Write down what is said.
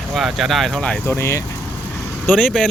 ว่าจะได้เท่าไหร่ตัวนี้ ตัวนี้เป็น